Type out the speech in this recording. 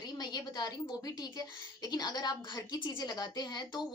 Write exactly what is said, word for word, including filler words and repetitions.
मैं ये बता रही हूँ वो भी ठीक है, लेकिन अगर आप घर की चीजें लगाते हैं तो।